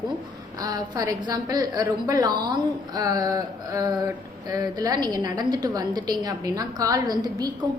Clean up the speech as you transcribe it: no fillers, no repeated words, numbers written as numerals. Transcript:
For example, ரொம்ப long இதில் நீங்கள் நடந்துட்டு வந்துட்டீங்க அப்படின்னா கால் வந்து வீக்கம்.